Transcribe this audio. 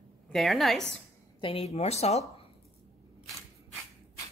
They are nice. They need more salt.